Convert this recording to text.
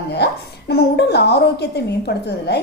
நம்ம உடல் ஆரோக்கியத்தை மேம்படுத்துவதில்.